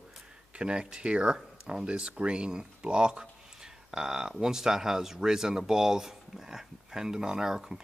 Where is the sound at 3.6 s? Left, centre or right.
Centre.